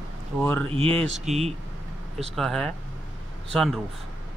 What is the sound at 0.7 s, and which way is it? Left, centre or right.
Speech, centre.